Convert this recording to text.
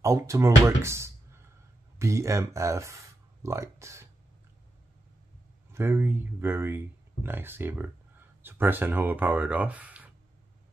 Ultimaworks BMF Lite. Very, very nice saber. So press and hold, power it off.